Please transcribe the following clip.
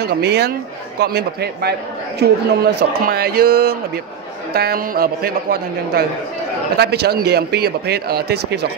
ក៏មានគាត់មានប្រភេទបែបជួរភ្នំនៅស្រុកខ្មែរយើងរបៀបតាមប្រភេទរបស់គាត់អញ្ចឹងទៅប៉ុន្តែពេលច្រើននិយាយអំពីប្រភេទទេសភាពស្រុក។